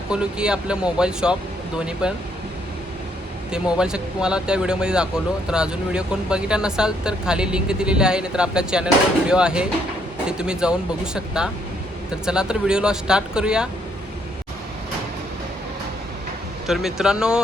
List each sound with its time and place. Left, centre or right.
0.1 s speech: centre
3.5 s speech: centre
16.6 s speech: centre